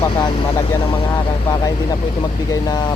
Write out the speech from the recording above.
Pakan, malagyan ng mga harang para hindi na po ito magbigay na.